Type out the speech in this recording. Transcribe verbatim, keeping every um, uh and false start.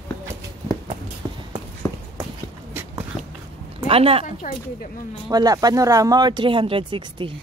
Ana. Saan charger da, mama? Wala, panorama or three hundred sixty.